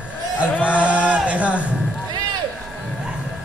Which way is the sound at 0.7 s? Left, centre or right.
Right.